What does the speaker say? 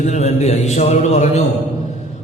വേണ്ടി ഐഷ അവരോട് പറഞ്ഞു.